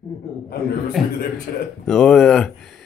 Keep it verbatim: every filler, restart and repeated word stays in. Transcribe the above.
I'm nervous for you there, Chad. Oh, yeah.